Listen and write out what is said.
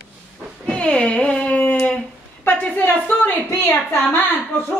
Pa če se razturi pijaca, manj, košulja.